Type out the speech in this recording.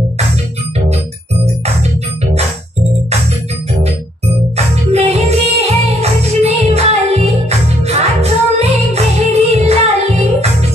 मेहंदी है रचने वाली, हाथों में गहरी लाली।